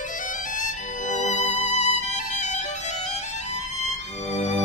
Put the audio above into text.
(no speech)